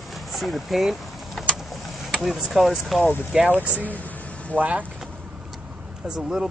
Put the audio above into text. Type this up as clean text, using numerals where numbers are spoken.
See the paint. I believe this color is called Galaxy Black. Has a little